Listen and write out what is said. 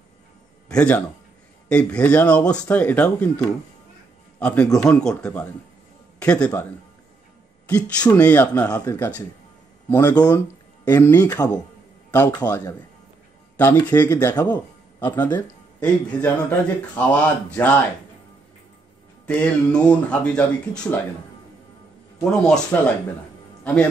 ভেজানো। এই ভেজানো অবস্থায় এটাও কিন্তু আপনি গ্রহণ করতে পারেন, খেতে পারেন। কিচ্ছু নেই আপনার হাতের কাছে, মনে করুন এমনিই খাবো, তাও খাওয়া যাবে। তা আমি খেয়ে কি দেখাবো আপনাদের? এই ভেজানোটা যে খাওয়া যায়, তেল নুন হাবি জাবি কিচ্ছু লাগে না, কোনো মশলা লাগবে না। আমি।